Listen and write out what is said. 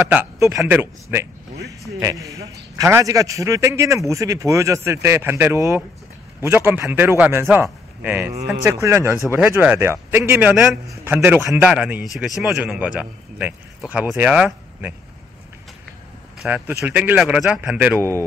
갔다. 또 반대로. 네. 네. 강아지가 줄을 당기는 모습이 보여졌을 때 반대로, 무조건 반대로 가면서 네, 산책 훈련 연습을 해줘야 돼요. 당기면은 반대로 간다라는 인식을 심어주는 거죠. 네. 또 가보세요. 네. 자, 또 줄 당길라 그러죠? 반대로.